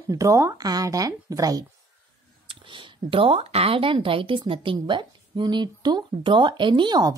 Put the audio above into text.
Draw, add and write. Draw, add and write is nothing but you need to draw any object.